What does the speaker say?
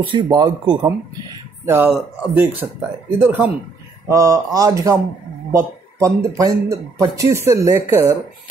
उसी भाग को हम देख सकता है। इधर हम आज हम 25 से लेकर।